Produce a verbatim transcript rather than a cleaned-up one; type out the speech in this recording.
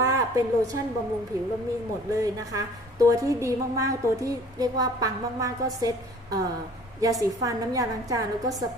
เป็นโลชั่นบำรุงผิวเรามีหมดเลยนะคะ ตัวที่ดีมากๆ ตัวที่เรียกว่าปังมากๆก็เซ็ต ยาสีฟันน้ำยาล้างจานแล้วก็ส